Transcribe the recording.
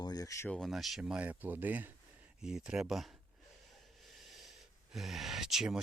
Якщо вона ще має плоди, її треба чимось.